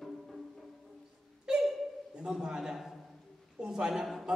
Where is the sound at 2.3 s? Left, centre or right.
Centre.